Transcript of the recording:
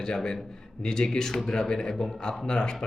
যাবেন, নিজেকে শুধরাবেন এবং আপনার আশপাশ।